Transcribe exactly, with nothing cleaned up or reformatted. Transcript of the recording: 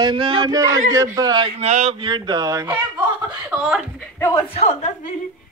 No, no, get back. Nope, you're done. Oh, no one saw that.